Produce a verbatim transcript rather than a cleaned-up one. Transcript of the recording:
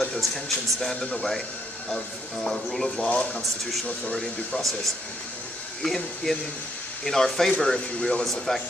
Let those tensions stand in the way of uh, rule of law, constitutional authority, and due process. In, in, in our favor, if you will, is the fact.